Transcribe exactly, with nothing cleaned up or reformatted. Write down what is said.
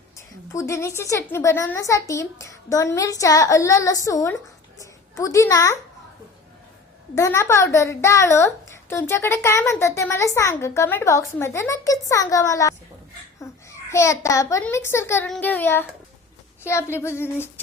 पुदिन्याची चटणी बनवण्यासाठी दोन मिरच्या, आलं, लसूण, पुदिना, धना पावडर, डाळ. तुमच्याकडे काय म्हणतात ते मला सांगा, कमेंट बॉक्समध्ये नक्कीच सांगा मला. हे आता आपण मिक्सर करून घेऊया. ही आपली पुदिन्याची.